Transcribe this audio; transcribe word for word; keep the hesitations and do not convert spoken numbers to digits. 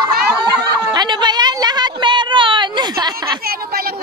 Ano ba yan? Lahat meron. Kasi ano pa lang.